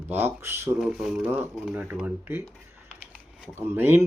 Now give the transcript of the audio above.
Box రూపంలో ఉన్నటువంటి ఒక మెయిన్.